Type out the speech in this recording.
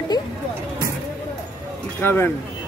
কি খাবেন?